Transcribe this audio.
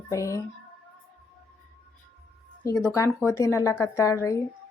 ರೂಪಾಯಿ. ಈಗ ದುಕಾನ್ಗೆ ಹೋಗ್ತೀನಲ್ಲಕತ್ತಾಳ್ರಿ.